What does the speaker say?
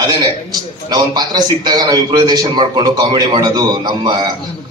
ಅದೇನೆ, ನಾವೊಂದ್ ಪಾತ್ರ ಸಿಕ್ಕಿದಾಗ ನಾವು ಇಂಪ್ರೂವೈಸೇಷನ್ ಮಾಡ್ಕೊಂಡು ಕಾಮಿಡಿ ಮಾಡೋದು ನಮ್ಮ.